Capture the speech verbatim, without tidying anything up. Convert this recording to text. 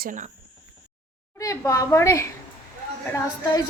না। ওরে বাবারে, রাস্তায়।